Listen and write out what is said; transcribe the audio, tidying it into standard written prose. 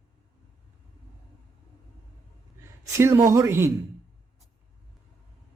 সিলমোহরহীন।